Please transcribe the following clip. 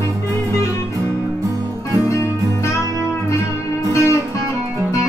(no speech)